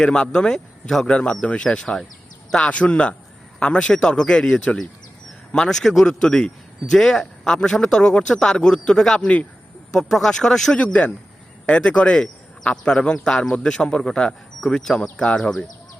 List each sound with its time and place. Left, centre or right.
0.0 s speech: centre
10.8 s speech: left
12.1 s a sound: centre
12.8 s speech: centre
15.4 s speech: centre